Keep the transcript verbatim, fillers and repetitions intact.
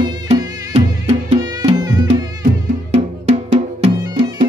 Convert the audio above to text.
(no speech)